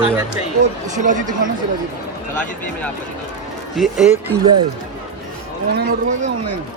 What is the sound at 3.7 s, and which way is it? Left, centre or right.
Speech, centre.